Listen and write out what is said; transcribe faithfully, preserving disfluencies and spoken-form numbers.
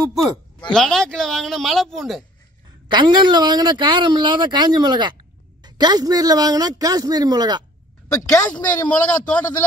உப்பு, லடாக்கில் வாங்கின மலை பூண்டு, கங்கனில் வாங்கின காரம் இல்லாத காஞ்சி மிளகா, காஷ்மீரில் வாங்கின காஷ்மீரி மிளகா. இப்போ காஷ்மீரி மிளகா தோட்டத்தில்.